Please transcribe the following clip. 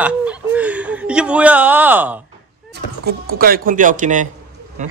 이게 뭐야? 꾸까이 콘디아 웃기네. 응?